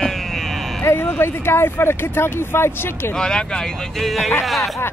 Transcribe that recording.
Hey, you look like the guy from the Kentucky Fried Chicken. Oh, that guy. He's like, yeah.